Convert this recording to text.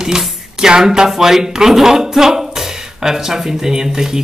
Ti schianta fuori il prodotto. Vabbè, facciamo finta di niente, chi.